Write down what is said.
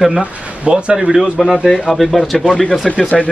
करना। बहुत सारे वीडियोस बनाते हैं, आप एक बार चेकआउट भी कर सकते हो साइट।